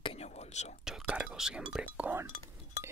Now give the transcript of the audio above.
Pequeño bolso. Yo cargo siempre con.